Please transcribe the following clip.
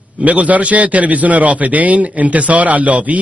به گزارش تلویزیون رافدین، انتصار علاوی.